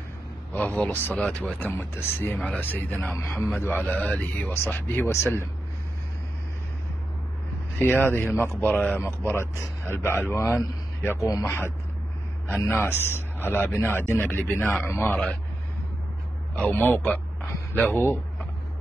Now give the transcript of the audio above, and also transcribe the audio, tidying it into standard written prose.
وأفضل الصلاة وأتم التسليم على سيدنا محمد وعلى آله وصحبه وسلم. في هذه المقبرة، مقبرة البعلوان، يقوم أحد الناس على بناء دنب لبناء عمارة أو موقع له.